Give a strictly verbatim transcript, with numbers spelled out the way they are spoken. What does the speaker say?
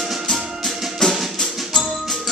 (no speech)